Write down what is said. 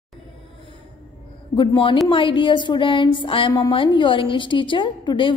Good morning, my dear students. I am Aman, your English teacher. Today